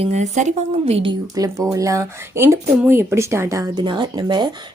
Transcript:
சரி வாங்க வீடியோக்குள்ளே போகலாம். இந்த ப்ரோமோ எப்படி ஸ்டார்ட் ஆகுதுன்னா, நம்ம